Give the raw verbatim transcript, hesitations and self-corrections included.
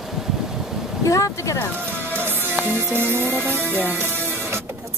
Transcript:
You have to get him. Can you zoom in a little bit? Yeah. That's